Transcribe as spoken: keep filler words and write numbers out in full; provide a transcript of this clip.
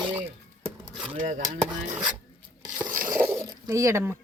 உங்களை காணுமா? நெய்யடம்மா.